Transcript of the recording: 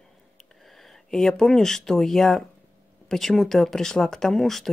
И я помню, что я почему-то пришла к тому, что